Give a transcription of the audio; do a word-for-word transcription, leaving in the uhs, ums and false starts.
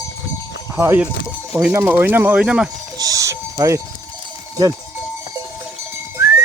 Hayır. Oynama, oynama, oynama. Şşş, hayır. Gel.